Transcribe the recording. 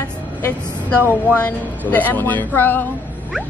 It's the one, the M1 Pro.